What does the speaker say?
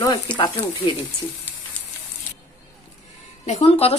একটি পাত্রে উঠিয়ে দিচ্ছি। দেখুন কত